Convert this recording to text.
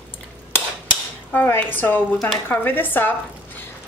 All right, so we're gonna cover this up.